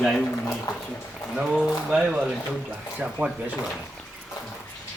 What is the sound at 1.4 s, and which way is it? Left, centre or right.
Speech, centre.